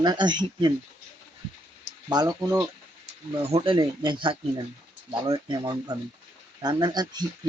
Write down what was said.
রান্নার কাজ শিখছেন, ভালো কোনো হোটেলে চাকরি নেন, ভালো একটা অ্যামাউন্ট পাবেন। রান্নার কাজ শিখছেন।